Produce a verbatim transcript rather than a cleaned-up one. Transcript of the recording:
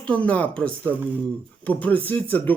Просто-напросто е, попросіться до.